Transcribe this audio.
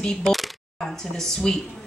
Be boiled down to the sweet.